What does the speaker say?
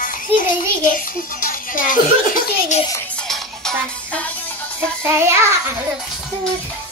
Sí, llegué. Saya.